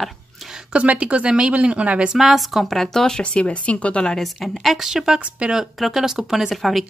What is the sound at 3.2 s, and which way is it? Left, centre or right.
Speech, left.